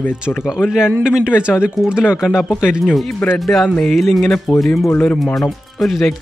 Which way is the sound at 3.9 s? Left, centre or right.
Centre.